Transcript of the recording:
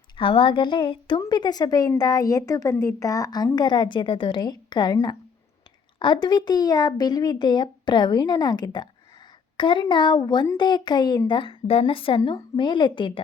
ಆವಾಗಲೇ ತುಂಬಿದ ಸಭೆಯಿಂದ ಎದ್ದು ಬಂದಿದ್ದ ಅಂಗರಾಜ್ಯದ ದೊರೆ ಕರ್ಣ ಅದ್ವಿತೀಯ ಬಿಲ್ವಿದ್ಯೆಯ ಪ್ರವೀಣನಾಗಿದ್ದ. ಕರ್ಣ ಒಂದೇ ಕೈಯಿಂದ ಧನಸ್ಸನ್ನು ಮೇಲೆತ್ತಿದ್ದ.